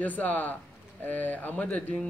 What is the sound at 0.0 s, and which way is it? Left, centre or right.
Speech, left.